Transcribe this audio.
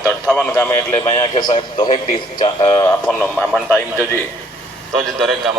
58 ગામે એટલે અહીંયા કે સાહેબ દહેક દી આપણ ટાઈમ જોજી તો જ દરેક ગામ.